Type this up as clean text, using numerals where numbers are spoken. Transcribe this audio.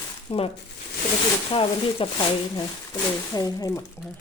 หมักจะไปกินข้าววันที่สะใภ้นะก็เลยให้หมักนะ